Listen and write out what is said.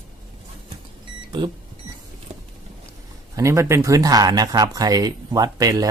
ปึ๊บ อันนี้มันเป็นพื้นฐานนะครับ ใครวัดเป็นแล้ว